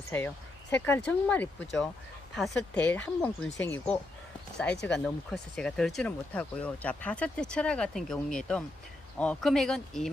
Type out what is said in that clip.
보세요. 색깔 정말 이쁘죠. 파스텔 한번 군생이고 사이즈가 너무 커서 제가 들지는 못하고요. 자, 파스텔 철화 같은 경우에도 금액은